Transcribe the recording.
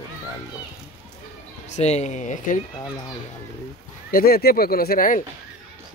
Sí, es que él ya tiene tiempo de conocer a él.